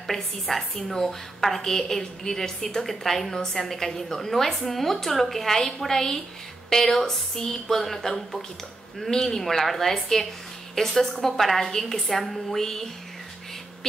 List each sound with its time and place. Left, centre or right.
0.0 s a woman's voice: centre